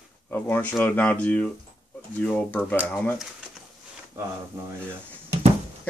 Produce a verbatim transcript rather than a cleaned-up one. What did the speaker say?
Of Orange. So now, do you do you owe Burba a helmet? Uh, I have no idea.